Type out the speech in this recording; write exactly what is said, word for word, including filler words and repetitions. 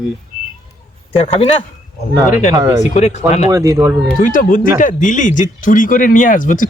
তুই আর খাবি না? করে কেন বেশি করে খা না। অল্প করে দিয়ে দে, অল্প করে। তুই তো বুদ্ধিটা দিলি যে চুরি করে নিয়ে আসবো, তুই।